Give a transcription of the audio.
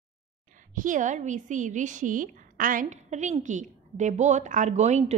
Here we see Rishi and Rinki. They both are going to